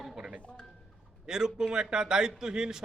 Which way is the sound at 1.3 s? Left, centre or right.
Centre.